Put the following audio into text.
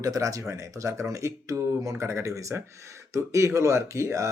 ওটাতে রাজি হয় নাই। তো যার কারণে একটু মন কাটাকাটি হয়েছে। তো এই হলো আর কি।